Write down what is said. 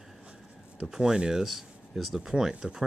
The point is the point. The